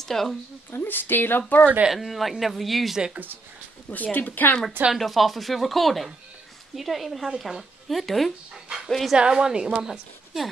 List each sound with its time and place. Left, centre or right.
0.0 s a woman's voice: centre
0.7 s a woman's voice: left
1.9 s speech: centre
3.9 s speech: left
4.9 s speech: centre
9.1 s a woman's voice: right
9.8 s a woman's voice: centre